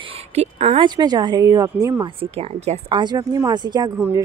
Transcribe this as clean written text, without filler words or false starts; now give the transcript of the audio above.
कि आज मैं जा रही हूँ अपनी मासी के यहाँ। यस, आज मैं अपनी मासी के यहाँ घूमने।